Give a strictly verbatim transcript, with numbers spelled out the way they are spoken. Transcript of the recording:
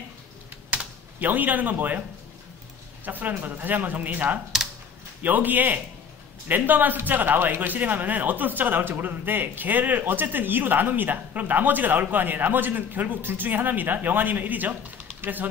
영이라는 건 뭐예요? 짝수라는 거죠. 다시 한번 정리. 자, 여기에 랜덤한 숫자가 나와. 이걸 실행하면은 어떤 숫자가 나올지 모르는데 걔를 어쨌든 이로 나눕니다. 그럼 나머지가 나올 거 아니에요. 나머지는 결국 둘 중에 하나입니다. 영 아니면 일이죠. 그래서 저는